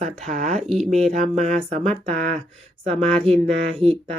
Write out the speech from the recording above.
Saṭṭhā ime dhammā samattā samādinnā